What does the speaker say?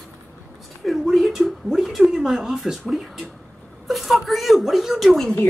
Steven, what are you doing? What are you doing in my office? What are you doing? The fuck are you? What are you doing here?